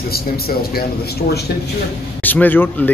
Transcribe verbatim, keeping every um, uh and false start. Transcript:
The stem cells down to the storage temperature. इसमें जो।